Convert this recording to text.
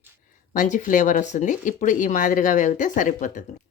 మంచి ఫ్లేవర్ వస్తుంది. ఇప్పుడు ఈ మాదిరిగా వేగితే సరిపోతుంది.